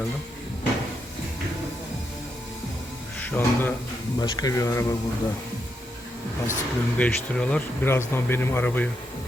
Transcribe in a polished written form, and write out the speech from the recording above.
Geldim. Şu anda başka bir araba burada. Lastiklerini değiştiriyorlar. Birazdan benim arabayı.